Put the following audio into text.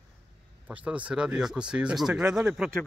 Pa šta da se radi ako se izgubi? Jeste gledali protiv